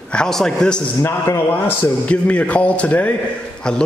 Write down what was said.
A house like this is not going to last, so give me a call today. I look